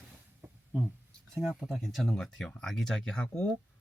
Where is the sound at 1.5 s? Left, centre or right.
Centre.